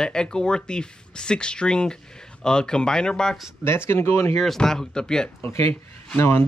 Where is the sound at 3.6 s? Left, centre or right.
Left.